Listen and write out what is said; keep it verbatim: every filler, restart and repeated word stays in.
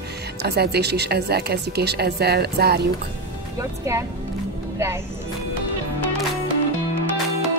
Az edzést is ezzel kezdjük és ezzel zárjuk. Jocke, right.